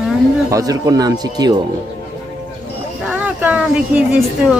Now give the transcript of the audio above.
हजुरको नाम चाहिँ के हो? कहाँ कहाँदेखि त्यस्तो।